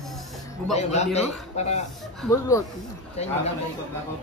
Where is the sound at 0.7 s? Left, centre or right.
Centre.